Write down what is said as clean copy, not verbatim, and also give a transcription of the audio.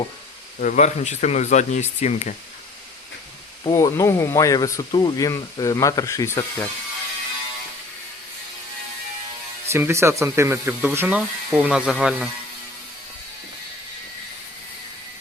Верхню частину задньої стінки. По ногу має висоту він 1,65 м. 70 см довжина, повна загальна.